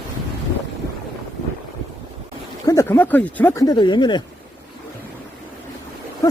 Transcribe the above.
근데 그만큼, 저만큰데도 예민해. 그